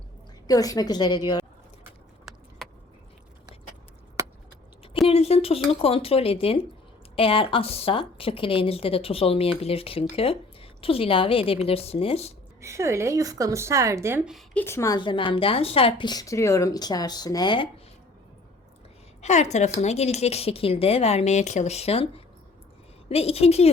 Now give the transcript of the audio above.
Görüşmek üzere diyorum. Peynirinizin tuzunu kontrol edin. Eğer azsa çökeleğinizde de tuz olmayabilir çünkü. Tuz ilave edebilirsiniz. Şöyle yufkamı serdim. İç malzememden serpiştiriyorum içerisine. Her tarafına gelecek şekilde vermeye çalışın. Ve ikinci